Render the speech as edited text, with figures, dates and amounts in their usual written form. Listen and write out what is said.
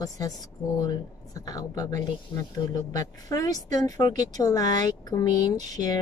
Sa school. Saka ako babalik matulog. But first, don't forget to like, comment, share.